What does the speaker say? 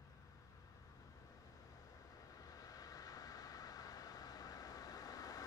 (no speech)